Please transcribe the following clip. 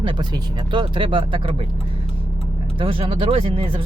Посвідчення, то треба так робити. Тому що на дорозі не завжди.